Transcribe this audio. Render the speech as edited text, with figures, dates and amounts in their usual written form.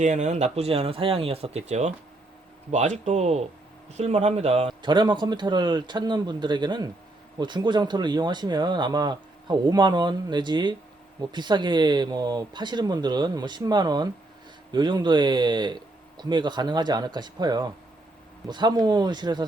에는 나쁘지 않은 사양이었었겠죠. 뭐 아직도 쓸만합니다. 저렴한 컴퓨터를 찾는 분들에게는 뭐 중고장터를 이용하시면 아마 한 5만원 내지 뭐 비싸게 뭐 파시는 분들은 뭐 10만원 요 정도의 구매가 가능하지 않을까 싶어요. 뭐 사무실에서.